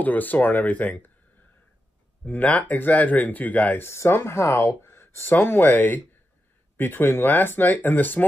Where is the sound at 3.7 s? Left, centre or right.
Left.